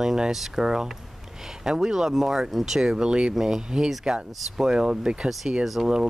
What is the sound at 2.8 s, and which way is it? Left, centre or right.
Speech, centre.